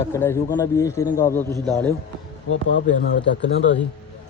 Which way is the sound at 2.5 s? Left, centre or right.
Left.